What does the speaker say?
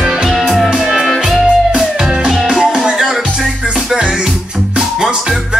Ooh, we gotta take this thing one step.